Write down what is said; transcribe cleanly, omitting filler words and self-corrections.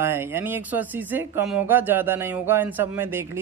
है, यानी 180 से कम होगा, ज़्यादा नहीं होगा। इन सब में देख।